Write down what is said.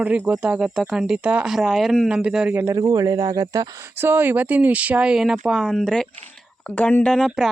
ನೋಡ್ರಿ, ಗೊತ್ತಾಗತ್ತೆ. ಖಂಡಿತ ರಾಯರನ್ನ ನಂಬಿದವ್ರಿಗೆಲ್ಲರಿಗೂ ಒಳ್ಳೇದಾಗತ್ತೆ. ಸೊ ಇವತ್ತಿನ ವಿಷಯ ಏನಪ್ಪ ಅಂದರೆ, ಗಂಡನ.